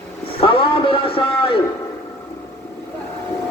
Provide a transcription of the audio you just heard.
সওয়াবের আশায়।